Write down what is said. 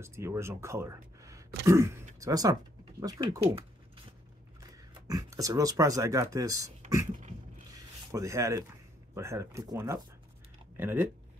The original color. So that's pretty cool. That's a real surprise that I got this, or they had it, but I had to pick one up, and I did.